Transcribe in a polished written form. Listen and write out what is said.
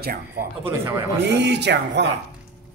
讲话。不能讲话。你一讲话。